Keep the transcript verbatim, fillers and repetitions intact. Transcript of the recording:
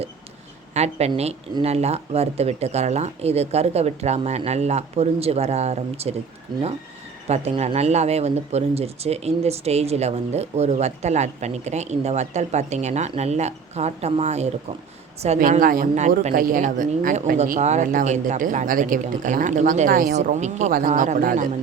Add பண்ணி நல்லா வறுத்து விட்டுக்கரலாம். இது கருக விட்டுறாமல் நல்லா பொரிஞ்சு வர ஆரம்பிச்சிருக்கணும். பார்த்திங்களா, நல்லாவே வந்து பொரிஞ்சிருச்சு. இந்த ஸ்டேஜில் வந்து ஒரு வத்தல் ஆட் பண்ணிக்கிறேன். இந்த வத்தல் பார்த்திங்கன்னா நல்லா காட்டமாக இருக்கும். ஸோ வெங்காயம் ஒரு கையளவு நீங்கள் உங்கள் காரத்துக்கு நல்லா வந்துட்டு வதக்கி விட்டுக்கலாம். இந்த வெங்காயம் ரொம்ப வதங்கக்கூடாது. நம்ம.